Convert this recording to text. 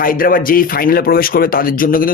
হায়দ্রাবাদ যেই ফাইনালে প্রবেশ করবে তাদের জন্য কিন্তু।